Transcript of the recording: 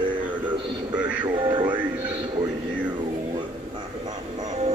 A special place for you.